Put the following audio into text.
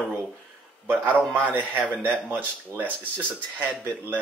But I don't mind it having that much less. It's just a tad bit less.